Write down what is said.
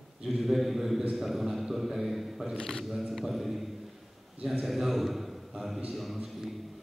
Giurgiuvenii vă iubesc ca pe un actor care face cu siguranță parte din generația de aur a artiștilor noștri.